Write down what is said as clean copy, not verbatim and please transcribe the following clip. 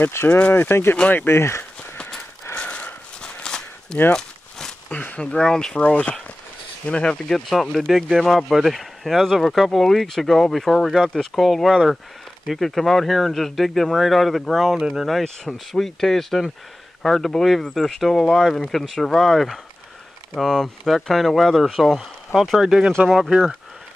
Which I think it might be. Yep, the ground's froze. Gonna have to get something to dig them up, but as of a couple of weeks ago, before we got this cold weather, you could come out here and just dig them right out of the ground, and they're nice and sweet tasting. Hard to believe that they're still alive and can survive that kind of weather. So I'll try digging some up here.